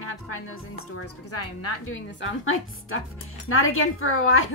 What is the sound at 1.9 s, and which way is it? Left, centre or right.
A woman's voice, left.